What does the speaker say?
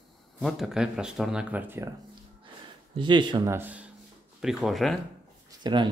Вот такая просторная квартира. Здесь у нас прихожая, стиральная.